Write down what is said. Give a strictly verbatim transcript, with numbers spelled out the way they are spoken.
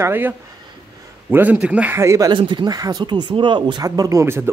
عليا. ولازم تقنعها إيه بقى؟ لازم تقنعها صوت وصوره، وساعات برضو ما بيصدقوش.